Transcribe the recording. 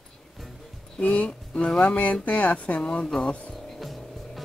Y nuevamente hacemos dos.